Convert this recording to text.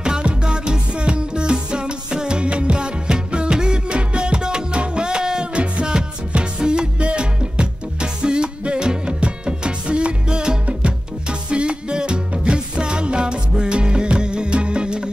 Ungodly saying this, I'm saying that. Believe me, they don't know where it's at. See there, see there, see there, see there. This a lamb's bread.